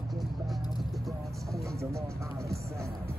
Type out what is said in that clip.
Bound, the Bronx, Queens, and Long Island Sound.